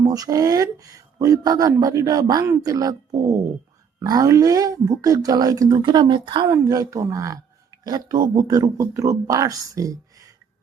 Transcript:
মশাইয়ের ওই বাগান বাড়িটা ভাঙতে লাগবো, না হলে ভূতের জ্বালায় কিন্তু গ্রামে থাউন যাইতো না। এত ভূতের উপদ্রব বাড়ছে।